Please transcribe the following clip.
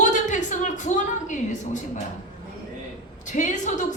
모든 백성을 구원하기 위해서 오신 거야. 죄에서도.